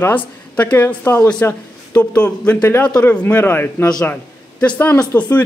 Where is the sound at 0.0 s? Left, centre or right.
Left.